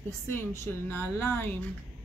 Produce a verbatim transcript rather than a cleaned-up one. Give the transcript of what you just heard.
הדפסים של נעליים.